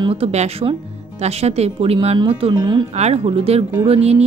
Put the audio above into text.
মতো বেসন, তার সাথে পরিমাণ মতো নুন আর হলুদের গুঁড়ো নিয়ে।